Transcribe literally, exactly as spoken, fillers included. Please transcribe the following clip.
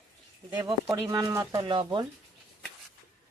দেব পরিমাণ মতো লবণ।